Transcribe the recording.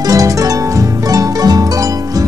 (no speech)